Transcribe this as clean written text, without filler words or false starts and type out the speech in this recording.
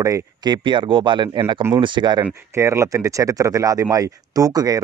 KPR Gopalan എന്ന കമ്മ്യൂണിസ്റ്റുകാരൻ കേരളത്തിന്റെ ചരിത്രത്തിലാദ്യമായി തൂക്കുകയർ.